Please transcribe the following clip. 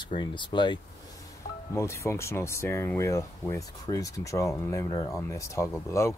Screen display, multifunctional steering wheel with cruise control and limiter on this toggle below.